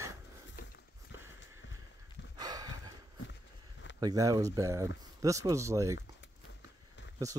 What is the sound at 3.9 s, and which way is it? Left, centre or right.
Speech, centre.